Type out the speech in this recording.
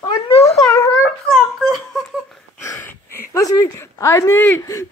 I knew I heard something. Let's read. I need.